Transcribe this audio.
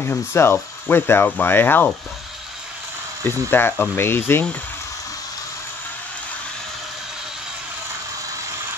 Himself without my help. Isn't that amazing?